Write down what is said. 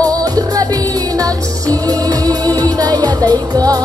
Тропинах синяя тайга.